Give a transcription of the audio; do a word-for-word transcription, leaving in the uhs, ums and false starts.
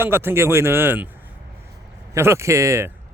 같은 경우에는 이렇게.